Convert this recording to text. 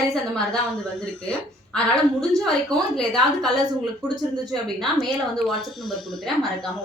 அந்த மாதிரி தான் வந்து வந்திருக்கு. அதனால முடிஞ்ச வரைக்கும் இதுல ஏதாவது கலர்ஸ் உங்களுக்கு பிடிச்சிருந்துச்சு அப்படின்னா மேல வந்து வாட்ஸ்அப் நம்பர் கொடுக்குறேன், மறக்காம.